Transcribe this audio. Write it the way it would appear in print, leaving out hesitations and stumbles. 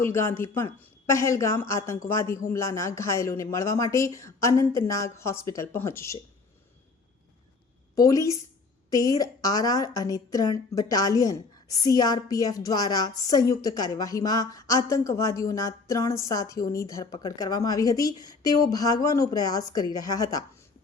ગાંધી પણ પહેલગામ આતંકવાદી હુમલાના ઘાયલોને મળવા માટે અનંતનાગ હોસ્પિટલ પહોંચશે. પોલીસ, 13 આરઆર અને 3 બટાલિયન સીઆરપીએફ દ્વારા સંયુક્ત કાર્યવાહીમાં આતંકવાદીઓના ત્રણ સાથીઓની ધરપકડ કરવામાં આવી હતી. તેઓ ભાગવાનો પ્રયાસ કરી રહ્યા હતા.